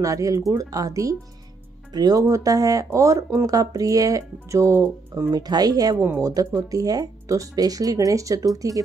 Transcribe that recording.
नारियल, गुड़ आदि प्रयोग होता है। और उनका प्रिय जो मिठाई है वो मोदक होती है। तो स्पेशली गणेश चतुर्थी के।